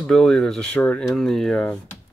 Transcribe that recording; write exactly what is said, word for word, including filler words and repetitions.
Possibility there's a short in the uh,